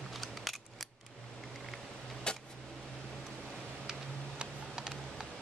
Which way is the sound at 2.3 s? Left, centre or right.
Left.